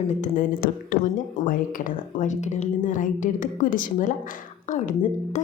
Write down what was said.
എത്തുന്നതിന് തൊട്ട് മുന്നേ വഴിക്കടവ്, വഴിക്കടവിൽ നിന്ന് റൈറ്റ് എടുത്ത് കുരിശുമല, അവിടുന്ന്.